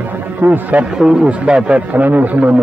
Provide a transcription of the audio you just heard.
Ii saptei usbata pananulhumana.